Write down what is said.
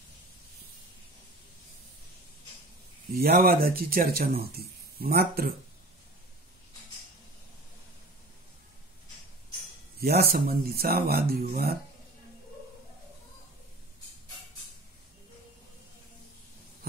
या वादाची चर्चा नव्हती. मात्र या संबंधीचा वादविवाद.